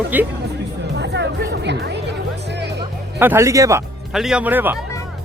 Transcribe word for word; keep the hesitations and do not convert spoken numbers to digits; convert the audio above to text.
끼? 맞아요. 그래서 우리 아이들이 혹시 한번 달리기 해봐. 달리기 한번 해봐.